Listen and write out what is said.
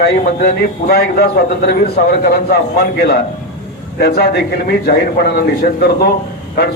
काही मंत्र्यांनी पुन्हा एकदा स्वातंत्र्यवीर सावरकरांचा अपमान केला, त्याचा देखील मी जाहीरपणानं निषेध करतो, कारण.